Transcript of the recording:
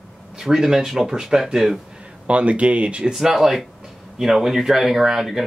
Three-dimensional perspective on the gauge. It's not like, you know, when you're driving around, you're going to